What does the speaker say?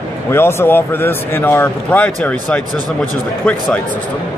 We also offer this in our proprietary sight system, which is the QuickSight system.